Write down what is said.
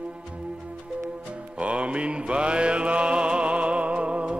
Og min vej er lang.